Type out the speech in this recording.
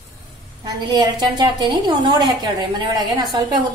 ನಾನಿಲ್ಲಿ 2 ಚಮಚ ಹಾಕ್ತೀನಿ, ನೀವು ನೋಡಿ ಹಾಕಿ ಮನೆಯೊಳಗೆ. ನಾನು ಸ್ವಲ್ಪ.